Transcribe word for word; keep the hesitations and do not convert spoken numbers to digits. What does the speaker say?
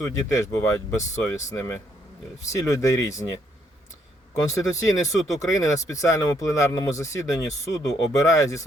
Судді теж бувають безсовісними. Всі люди різні. Конституційний суд України на спеціальному пленарному засіданні суду обирає зі.